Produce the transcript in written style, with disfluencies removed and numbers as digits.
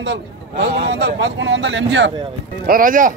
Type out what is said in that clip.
1100, 1100 MGR. Raja.